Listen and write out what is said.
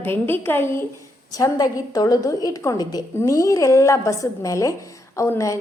ಬೆಂಡೆಕಾಯಿ ಚೆಂದಾಗಿ ತೊಳೆದು ಇಟ್ಕೊಂಡಿದ್ದೆ. ನೀರೆಲ್ಲ ಬಸಿದ ಮೇಲೆ ಅವನ್ನ.